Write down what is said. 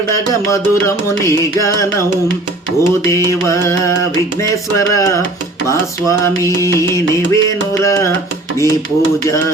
మధురము నీ గానం. ఓ దేవా విఘ్నేశ్వర మా స్వామి నీవేనురా, నీ పూజ.